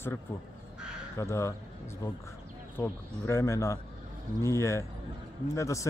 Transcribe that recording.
Crkvu, kada zbog tog vremena nije, ne da se